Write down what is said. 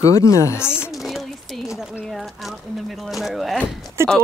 Goodness. Now you can really see that we are out in the middle of nowhere. The